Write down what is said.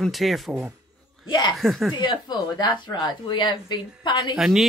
Tier 4. Yes, tier 4, that's right. We have been punished.